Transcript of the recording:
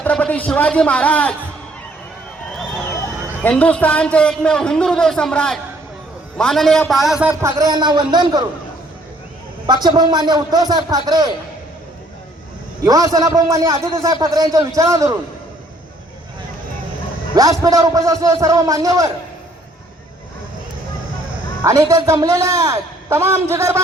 छत्रपती शिवाजी महाराज, हिंदुस्थानचे एकमेव हिंदू हृदय सम्राट माननीय बाळासाहेब ठाकरे यांना वंदन करून, पक्षप्रमुख मान्य उद्धवसाहेब ठाकरे, युवा सेना प्रमुख मान्य आदित्यसाहेब ठाकरे यांच्या विचारांना धरून, व्यासपीठावर उपस्थित असलेले सर्व मान्यवर आणि ते जमलेल्या तमाम जिगरबाज.